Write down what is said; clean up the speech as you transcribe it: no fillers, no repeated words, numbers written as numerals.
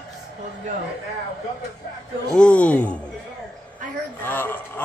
Let's go. Ooh. I heard that.